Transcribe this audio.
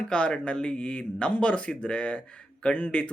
ಕಾರ್ಡ್ನಲ್ಲಿ ಈ ನಂಬರ್ಸ್ ಇದ್ದರೆ ಖಂಡಿತ.